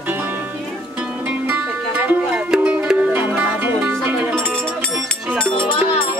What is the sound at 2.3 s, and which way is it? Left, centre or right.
Music, centre.